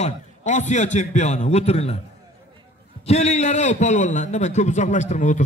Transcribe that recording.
Osiyo chempioni, o'tiringlar. Kelinglar, ey polvonlar. Nima ko'p uzoqlashtirma, o'tir.